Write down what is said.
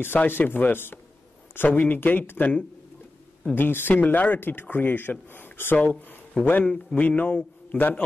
Decisive verse. So we negate the similarity to creation. So when we know that